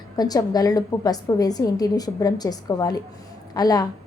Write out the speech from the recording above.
కొంచెం గలలుప్పు, పసుపు వేసి ఇంటిని శుభ్రం చేసుకోవాలి. అలా.